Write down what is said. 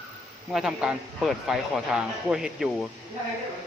เมื่อทำการเปิดไฟขอทางขั้ว HU